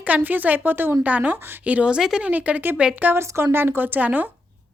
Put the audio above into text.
Confuse అయిపోతూ ఉంటాను. ఈ రోజైతే నేను ఇక్కడికి బెడ్ కవర్స్ కొనడానికి వచ్చాను.